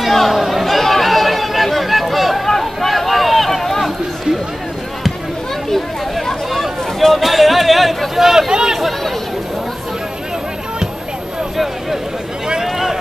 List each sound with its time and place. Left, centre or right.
0.0 s chatter: centre
2.4 s run: centre
7.2 s a sound: centre
8.5 s speech: right
8.7 s chatter: centre
11.5 s a sound: centre